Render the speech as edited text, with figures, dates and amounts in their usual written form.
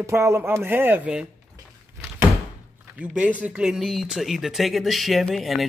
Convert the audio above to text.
Problem I'm having, you basically need to either take it to Chevy and they